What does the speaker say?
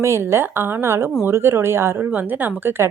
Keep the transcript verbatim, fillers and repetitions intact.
இல்லை. ஆனாலும் முருகருடைய அருள் வந்து நமக்கு.